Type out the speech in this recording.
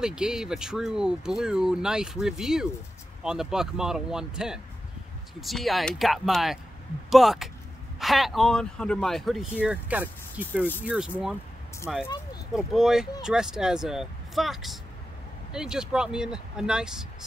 They gave a true blue knife review on the Buck Model 110. As you can see, I got my Buck hat on under my hoodie here. Gotta keep those ears warm. My little boy dressed as a fox, and he just brought me in a nice